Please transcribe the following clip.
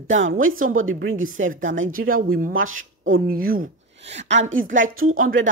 Down. When somebody bring himself down, Nigeria will march on you. And it's like 200.